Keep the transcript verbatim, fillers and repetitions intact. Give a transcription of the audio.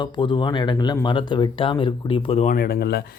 பொதுவான இடங்கள்ல, மரத்தை வெட்டாமல் இருக்கக்கூடிய பொதுவான இடங்கள்ல.